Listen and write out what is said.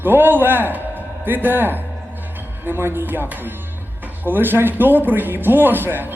Доле, ти де? Нема ніякої. Коли жаль доброї, Боже.